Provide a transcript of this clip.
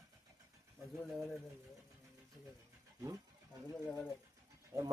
మంచిగా లేవలేదు. ఉం? మంచిగా లేవలేదు.